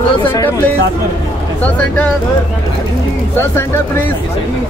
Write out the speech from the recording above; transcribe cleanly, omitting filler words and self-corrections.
Sir, center please. Sir, center. Sir, center please.